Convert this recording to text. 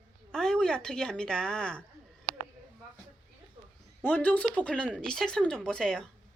아이고야, 특이합니다. 원종 슈퍼클론 이 색상 좀 보세요.